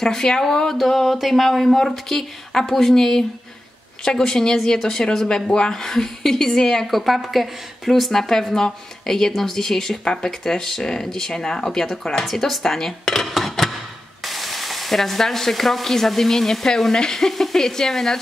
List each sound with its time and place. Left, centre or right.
0.0 s speech: centre
0.7 s speech: centre
6.9 s speech: centre
8.1 s speech: centre
13.4 s a sound: centre
14.2 s speech: centre; by 17.3 s left
17.3 s speech: centre